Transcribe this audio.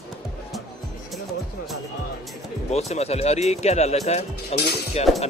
इसके अंदर बहुत से मसाले। बहुत से मसाले। और ये क्या डाल रखा है? अंगूर क्या?